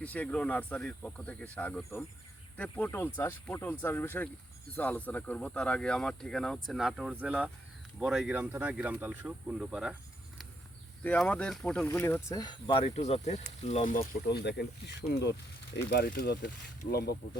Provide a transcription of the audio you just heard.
কৃষি এগ্রো নার্সারির পক্ষ থেকে স্বাগতম। তে পটল চাষ বিষয়ে কিছু আলোচনা করব। তার আগে আমার ঠিকানা হচ্ছে নাটোর জেলা, বড়াইগ্রাম থানা, গ্রাম তালসু, কুণ্ডপাড়া। তো আমাদের পটলগুলি হচ্ছে বাড়িটু জাতের লম্বা পটল। দেখেন কি সুন্দর এই বাড়িটু জাতের লম্বা পটল।